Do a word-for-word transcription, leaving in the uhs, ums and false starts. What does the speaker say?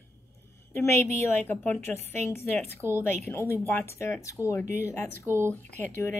There may be like a bunch of things there at school that you can only watch there at school or do at school. You can't do it.